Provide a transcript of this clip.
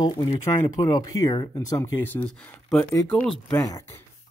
When you're trying to put it up here in some cases, but it goes back.